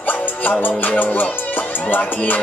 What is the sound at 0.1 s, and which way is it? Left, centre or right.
Music, left.